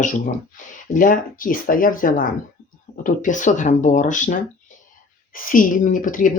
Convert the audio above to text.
Вам. Для тіста я взяла тут 500 грам борошна, сіль мені потрібна.